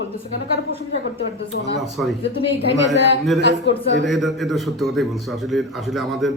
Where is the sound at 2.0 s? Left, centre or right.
Centre.